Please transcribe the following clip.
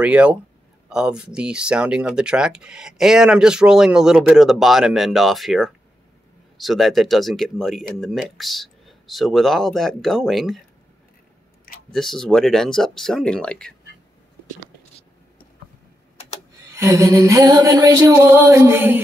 Of the sounding of the track. And I'm just rolling a little bit of the bottom end off here so that that doesn't get muddy in the mix. So with all that going, this is what it ends up sounding like. Heaven and hell been raging war in me.